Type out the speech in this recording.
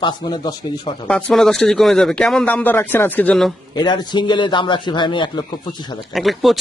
5 মনে 10 KG short হবে। 5 মনে 10 কেজি কমে যাবে। কেমন দাম দর রাখছেন আজকের জন্য? এটার সিঙ্গেলের দাম রাখছি ভাই আমি 1,25,000 টাকা। 1 লাখ।